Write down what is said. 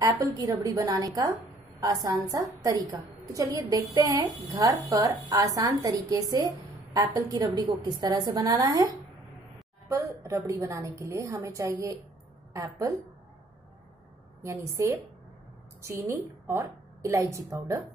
Apple की रबड़ी बनाने का आसान सा तरीका। तो चलिए देखते हैं घर पर आसान तरीके से एप्पल की रबड़ी को किस तरह से बनाना है। एप्पल रबड़ी बनाने के लिए हमें चाहिए एप्पल यानी सेब, चीनी और इलायची पाउडर।